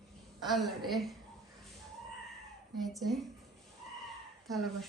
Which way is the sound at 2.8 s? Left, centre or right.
Centre.